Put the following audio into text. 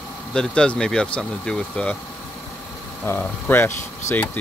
That it does maybe have something to do with crash safety.